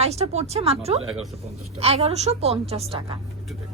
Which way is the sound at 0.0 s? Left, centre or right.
Centre.